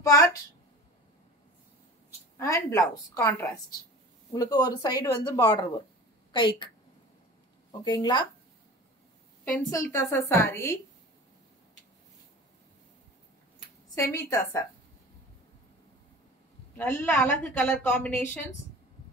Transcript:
Part and blouse contrast. உங்களுக்கு ஒரு side வந்து பார்டர் வரும் கைக்கு. ஓகேங்களா? பென்சில் தச சாரி, செமி தச, நல்ல அழகு கலர் காம்பினேஷன்ஸ்.